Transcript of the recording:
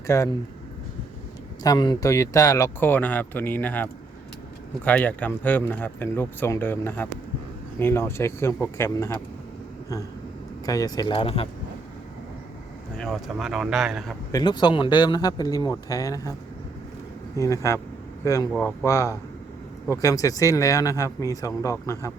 การ ทำ Toyota Rocco นะครับ ตัวนี้นะครับ ลูกค้าอยากทำเพิ่มนะครับ เป็นรูปทรงเดิมนะครับ อันนี้เราใช้เครื่องโปรแกรมนะครับ ใกล้จะเสร็จแล้วนะครับ ไหนออสามารถ on ได้นะครับ เป็นรูปทรงเหมือนเดิมนะครับ เป็นรีโมทแท้นะครับ นี่นะครับ เครื่องบอกว่า โปรแกรมเสร็จสิ้นแล้วนะครับ มี 2 ดอกนะครับ